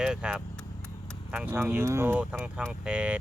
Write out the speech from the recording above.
อครับ ทั้งช่อง YouTube ทั้งช่องเพจ